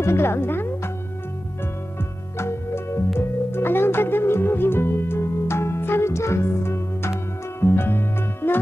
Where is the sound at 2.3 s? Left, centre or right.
Left.